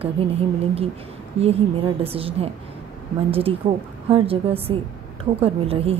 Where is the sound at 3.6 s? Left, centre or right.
Right.